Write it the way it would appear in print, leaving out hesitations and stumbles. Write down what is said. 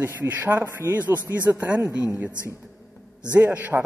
Wie scharf Jesus diese Trennlinie zieht. Sehr scharf.